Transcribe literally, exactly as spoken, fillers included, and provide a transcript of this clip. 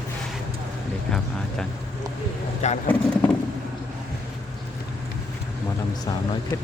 สวัสดีครับอาจารย์ อาจารย์ครับ หมอลำสาวน้อยเพชร